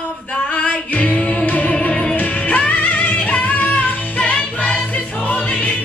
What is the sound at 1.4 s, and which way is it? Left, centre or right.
Music, left.